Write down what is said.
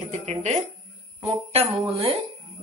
എടുത്തിട്ടുണ്ട്. മുട്ട 3.